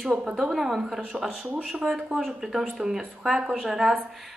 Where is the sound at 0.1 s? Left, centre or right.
Right.